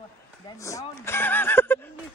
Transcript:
Then down, then English.